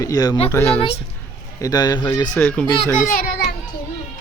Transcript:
ইয়ে মোটা হয়ে গেছে, এটা ইয়ে হয়ে গেছে, এরকম বীজ হয়ে গেছে।